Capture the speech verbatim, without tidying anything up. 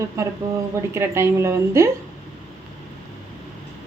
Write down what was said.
பருப்பு வடிக்கிற டைமில் வந்து.